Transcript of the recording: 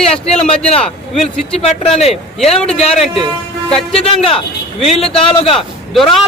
ఎస్టీల మధ్యన వీళ్ళు చిచ్చు పెట్టరని ఏమిటి గ్యారంటీ? ఖచ్చితంగా వీళ్ళు తాలూకా.